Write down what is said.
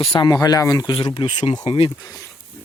Ту саму галявинку зроблю сумхом. Він.